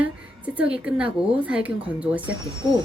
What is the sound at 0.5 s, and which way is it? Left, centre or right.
Speech, centre.